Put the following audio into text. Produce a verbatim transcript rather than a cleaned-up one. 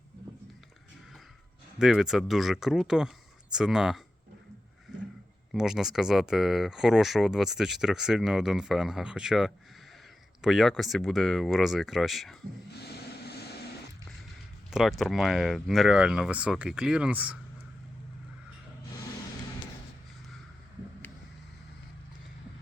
Дивиться дуже круто. Ціна, можна сказати, хорошого двадцятичотирьохсильного Донфенга, хоча по якості буде в рази краще. Трактор має нереально високий кліренс.